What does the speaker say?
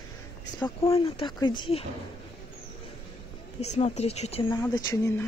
Спокойно так иди. И смотри, что тебе надо, что не надо.